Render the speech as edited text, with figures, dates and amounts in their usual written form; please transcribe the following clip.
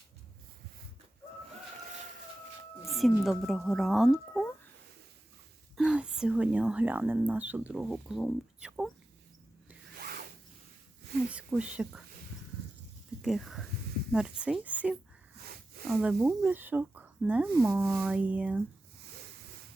Всім доброго ранку. Сьогодні оглянемо нашу другу клумбочку. Ось кущик таких нарцисів, але бублишок немає.